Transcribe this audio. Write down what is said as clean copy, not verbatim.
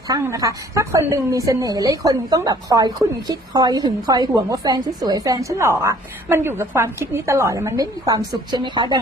ทั่งนะคะ ถ้าคนหนึ่งมีเสน่ห์และอีกคนหนึ่งต้องแบบคอยครุ่นคิดคอยหึงคอยห่วงว่าแฟนฉันสวยแฟนฉันหล่ออะมันอยู่กับความคิดนี้ตลอดมันไม่มีความสุขใช่ไหมคะดัง